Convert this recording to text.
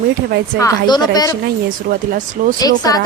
ठेवायचं आहे, घाई करायची नाहीये. सुरुवातीला स्लो स्लो करा.